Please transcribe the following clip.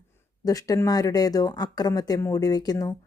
ദുഷ്ടന്മാരുടേതോ അക്രമത്തെ മൂടിവെക്കുന്നു.